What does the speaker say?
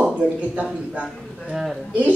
El que está arriba. Claro.